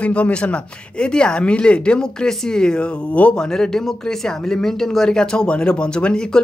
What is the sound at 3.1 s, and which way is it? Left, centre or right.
Speech, left.